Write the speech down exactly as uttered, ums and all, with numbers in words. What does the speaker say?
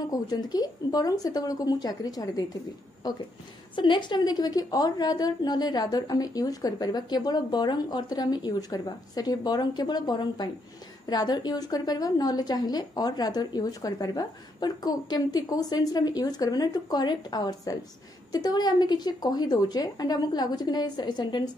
କହୁଛନ୍ତି କି ବରଂ ସେତେବେଳକୁ ମୁଁ ଚାକିରି ଛାଡ଼ି ଦେଇଥିବି। Okay, show next ଆମେ ଦେଖିବା କି ଅର୍ ରାଦର ନହେଲେ ରାଦର ଆମେ ୟୁଜ୍ କରିପାରିବା। କେବଳ ବରଂ ଅର୍ଥରେ ଆମେ ୟୁଜ୍ କରିବା। ସେଠି ବରଂ କେବଳ ବରଂ ପାଇଁ ରାଦର ୟୁଜ୍ କରିପାରିବା, ନହେଲେ ଚାହିଁଲେ ଅର୍ ରାଦର ୟୁଜ୍ କରିପାରିବା। ବଟ୍ କେମିତି, କେଉଁ ସେନ୍ସରେ ଆମେ ୟୁଜ୍ କରିବା ନା, two correct hour self. ଯେତେବେଳେ ଆମେ କିଛି କହିଦେଉଛେ ଆଣ୍ଡ ଆମକୁ ଲାଗୁଛି କି ନାଇଁ ସେଣ୍ଟେନ୍ସ।